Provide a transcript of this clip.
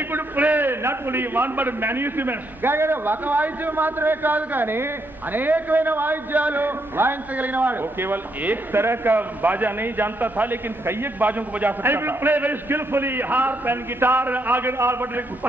He could play not only one but many instruments. కానీ ఒక వాయిద్యం మాత్రమే కాదు కానీ అనేకమైన వాయిద్యాలు వాయించగలిగిన వాడు. वो केवल एक तरह का बाजा नहीं जानता था, लेकिन कई एक बाजों को बजा सकता था। And he could play very skillfully harp and guitar and organ, all what.